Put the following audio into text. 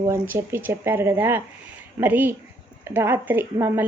అని చెప్పి చెప్పారు కదా. మరి రాత్రి మమ్మల్ని.